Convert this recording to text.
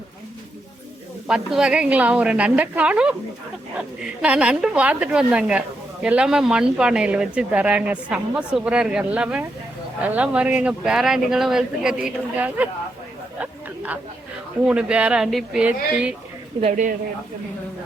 10 வகைங்களா ஒரு நண்டை காணும். நான் நண்டு பார்த்துட்டு வந்தாங்க. எல்லாமே மண் பானையில் வச்சு தராங்க. செம்ம சூப்பராக இருக்குது எல்லாமே. எல்லாம் பாருங்க, எங்கள் பேராண்டிங்களும் வெளுத்து கட்டிட்டு இருக்காங்க. 3 பேராண்டி பேத்தி. இது அப்படியே.